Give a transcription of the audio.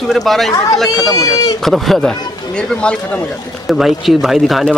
सुबह 12-1 बजे तक खत्म हो जाता है। खत्म हो जाता है। मेरे पे माल खत्म हो जाता है। भाई एक चीज़ भाई दिखाने।